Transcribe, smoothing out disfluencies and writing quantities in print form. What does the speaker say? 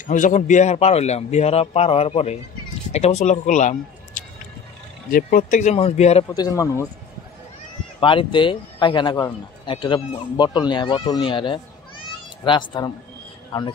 আমি যখন বিহার পার হইলাম, বিহার পার হওয়ার পরে একটা বছর লক্ষ্য করলাম যে প্রত্যেকজন মানুষ, বিহারের প্রত্যেকজন মানুষ বাড়িতে পায়খানা করেন না, একটা বোতল নিয়ে রাস্তার সামনে।